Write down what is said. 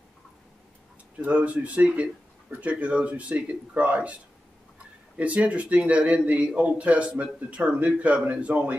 To those who seek it, particularly those who seek it in Christ. It's interesting that in the Old Testament, the term New Covenant is only